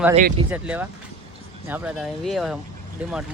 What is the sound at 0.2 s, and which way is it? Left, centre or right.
Speech, right.